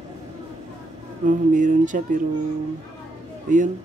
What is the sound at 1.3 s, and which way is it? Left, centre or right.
Speech, right.